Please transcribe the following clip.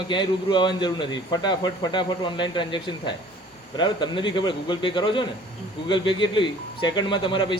ક્યાંય રૂબરૂ આવવાની જરૂર નથી. ફટાફટ ફટાફટ ઓનલાઈન ટ્રાન્ઝેક્શન થાય, બરાબર? તમને બી ખબર, ગૂગલ પે કરો છો ને? ગૂગલ પે કેટલી સેકન્ડમાં તમારા પૈસા.